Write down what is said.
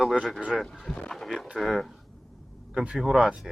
Залежить вже від конфігурації.